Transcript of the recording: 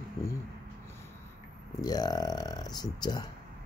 야, 진짜.